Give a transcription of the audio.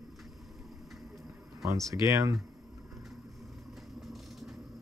Once again.